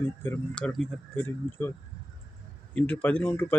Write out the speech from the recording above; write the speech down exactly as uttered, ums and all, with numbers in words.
பெரும் கருணை அருட்பெருஞ்சோதி. இன்று பதினொன்று.